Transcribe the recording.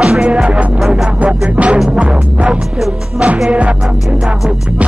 Smoke it up, you know who. Smoke one, smoke two, smoke it up, you know who.